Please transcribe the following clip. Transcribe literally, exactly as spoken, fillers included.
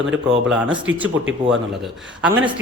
ഒരു പ്രോബ്ലമാണ് സ്റ്റിച്ച് പൊട്ടിപ്പോവുക എന്നുള്ളത്. അങ്ങനെ.